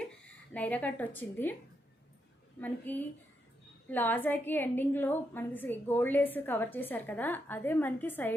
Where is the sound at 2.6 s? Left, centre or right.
Centre.